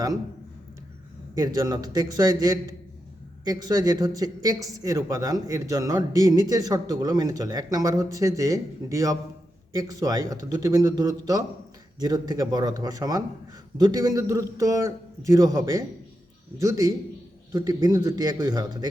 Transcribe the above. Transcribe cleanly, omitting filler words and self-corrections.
এর জন্য, অর্থাৎ x Y Z, x Y Z হচ্ছে এক্স এর উপাদান, এর জন্য ডি নিচের শর্তগুলো মেনে চলে। এক নাম্বার হচ্ছে যে D of x Y, অর্থাৎ দুটি বিন্দুর দূরত্ব জিরোর থেকে বড় অথবা সমান। দুটি বিন্দুর দূরত্ব জিরো হবে যদি দুটি বিন্দু দুটি একই হয়, অর্থাৎ।